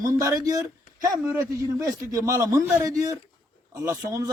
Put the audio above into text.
Mındar ediyor. Hem üreticinin beslediği malı mındar ediyor. Allah sonumuza.